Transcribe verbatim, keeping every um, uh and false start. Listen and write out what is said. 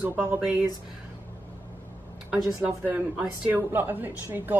or Barbies. I just love them. I still, like, I've literally got